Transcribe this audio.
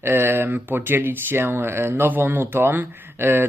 podzielić się nową nutą.